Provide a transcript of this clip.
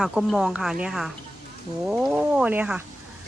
ก้มมองค่ะเนี่ยค่ะ โอ้เนี่ยค่ะ